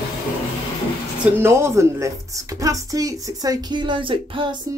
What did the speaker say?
To Northern Lifts. Capacity 6-8 kilos, 8 person.